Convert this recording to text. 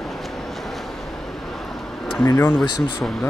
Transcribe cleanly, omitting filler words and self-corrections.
1 800 000, да?